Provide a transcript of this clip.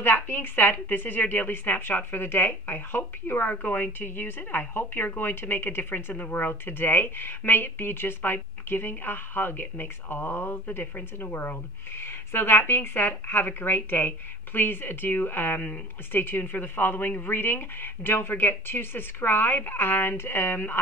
That being said, this is your daily snapshot for the day. I hope you are going to use it. I hope you're going to make a difference in the world today. May it be just by giving a hug. It makes all the difference in the world. So that being said, have a great day. Please do stay tuned for the following reading. Don't forget to subscribe, and